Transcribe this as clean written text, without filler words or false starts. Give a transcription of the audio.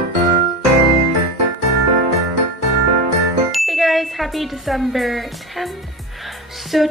Hey guys, happy December 10th. So